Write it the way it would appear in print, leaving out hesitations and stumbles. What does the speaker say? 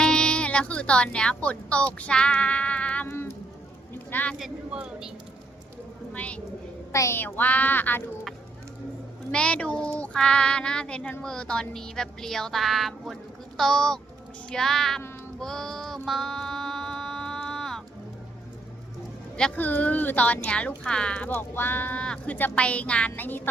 แล้วคือตอนเนี้ยฝนตกชาม อยู่หน้าเซ็นทรัลเวิลด์นี่ คุณแม่แต่ว่าอาดู คุณแม่ดูค่ะ หน้าเซ็นทรัลเวิลด์ตอนนี้แบบเลียวตามฝนคือตกชามเวอร์มาก และคือตอนเนี้ยลูกค้าบอกว่าคือจะไปงานในนี่ต่อ